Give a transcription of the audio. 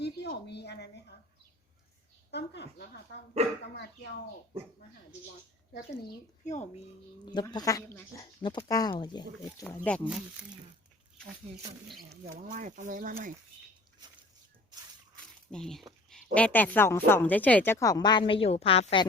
พี่โอมีอะไรไหมคะ ต้องกลับแล้วค่ะต้องมาเที่ยวมาหาดูบอลแล้วตอนนี้พี่โอมี นพเก้า มหาเทพไหม นพเก้าอะเดี๋ยวตัวแบ่งนะ โอเคค่ะพี่โอเดี๋ยวว่างๆเดี๋ยวต้องแวะมาใหม่ นี่ได้แต่ส่องส่องเฉยๆเจ้าของบ้านไม่อยู่พาแฟน